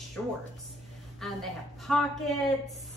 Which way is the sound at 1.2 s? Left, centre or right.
Centre.